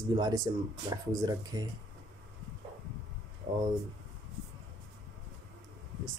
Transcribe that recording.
बीमारी से महफूज रखे। और।